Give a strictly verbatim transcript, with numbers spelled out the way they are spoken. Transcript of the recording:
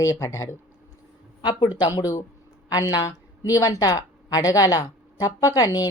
పడ్డాడు. అప్పుడు తమ్ముడు, అన్నా, నీవంతా అడగాల, తప్పక.